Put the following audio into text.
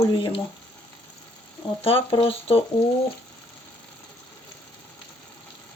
Отак просто у.